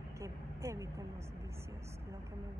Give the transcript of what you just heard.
Que evitemos vicios. Lo que me